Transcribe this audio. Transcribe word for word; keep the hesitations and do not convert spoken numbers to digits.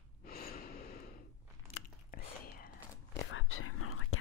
C'est, euh, il faut absolument le regarder.